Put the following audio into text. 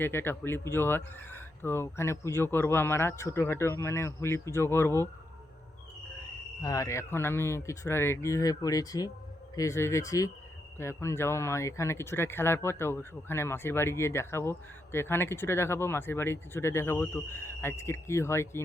একটা হোলি পুজো হয়, তো ওখানে পুজো করব আমরা, ছোটোখাটো মানে হোলি পুজো করব। আর এখন আমি কিছুটা রেডি হয়ে পড়েছি, ফ্রেশ হয়ে গেছি। তো এখন যাবো মা এখানে কিছুটা খেলার পর তো ওখানে মাসির বাড়ি গিয়ে দেখাবো। তো এখানে কিছুটা দেখাবো, মাসির বাড়ি কিছুটা দেখাবো। তো আজকের কী হয় কী।